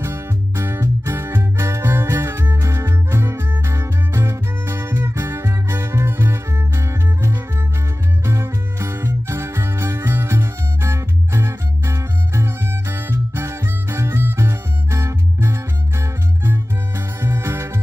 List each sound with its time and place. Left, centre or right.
0.0 s music: right